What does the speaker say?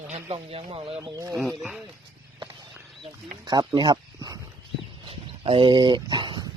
หันต้องยังมองแล้วก็มาโง่เลย ครับนี่ครับ ไอ